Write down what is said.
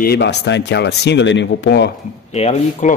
Bastante ela assim, galerinha. Vou pôr ela e colocar.